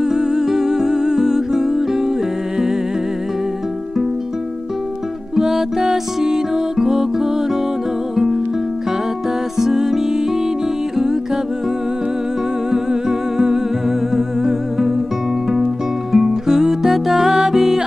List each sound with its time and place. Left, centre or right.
0.0 s humming: centre
5.3 s music: right
9.6 s music: centre
12.7 s music: right
14.1 s music: centre